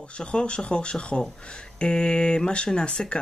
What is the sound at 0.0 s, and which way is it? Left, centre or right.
Speech, left.